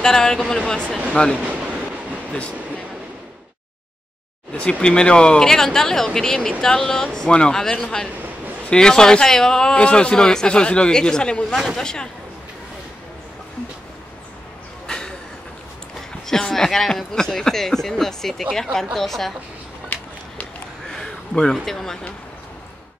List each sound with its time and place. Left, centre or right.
0.0 s a man's voice: centre
4.6 s a man's voice: left
11.5 s a woman's voice: centre
11.8 s a man's voice: centre
14.9 s a sound: centre
16.3 s a man's voice: centre
19.9 s a sound: left
20.9 s a sound: centre
21.5 s a man's voice: centre